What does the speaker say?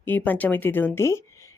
ఈ పంచమి తిథి ఉంది.